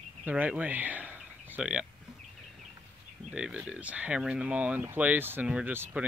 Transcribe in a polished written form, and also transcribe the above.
The right way. So yeah, David is hammering them all into place, and we're just putting